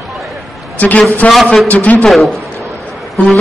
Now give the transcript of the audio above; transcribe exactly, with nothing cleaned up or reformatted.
To give profit to people who